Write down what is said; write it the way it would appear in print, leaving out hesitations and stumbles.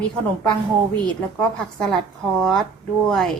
มีขนมปังโฮลวีตแล้วก็ผักสลัดคอสด้วย